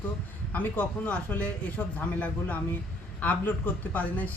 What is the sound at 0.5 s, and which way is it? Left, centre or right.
A man's voice, left.